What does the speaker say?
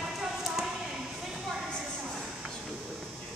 Try again. Switch partners this time.